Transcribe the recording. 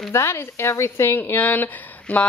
That is everything in my